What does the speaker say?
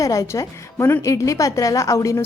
करायचं आहे, म्हणून इडली पात्राला आवडीनुसार.